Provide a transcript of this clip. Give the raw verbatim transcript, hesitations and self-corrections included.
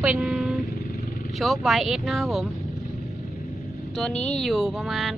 เป็น โช้ค วาย เอส นะครับผม ตัวนี้อยู่ประมาณ